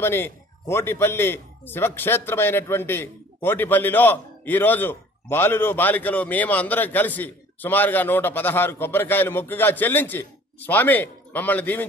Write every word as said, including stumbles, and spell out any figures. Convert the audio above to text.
కోటిపల్లి శివక్షేత్రమైనటువంటి కోటిపల్లిలో ఈరోజు బాలురు బాలికలు మేము అందరం కలిసి సుమారుగా నూట పదహారు కొబ్బరికాయలు మొక్కుగా చెల్లించి స్వామి మమ్మల్ని దీవించి.